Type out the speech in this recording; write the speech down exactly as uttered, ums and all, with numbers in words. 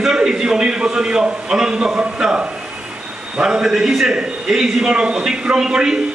নিজৰ এই যি অনিৰ্বচনীয় অনন্ত সত্তা, ভাৰতে দেখিছে এই জীৱনক অতিক্ৰম কৰি।